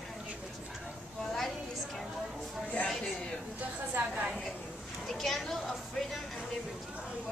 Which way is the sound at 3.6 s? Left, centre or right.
Right.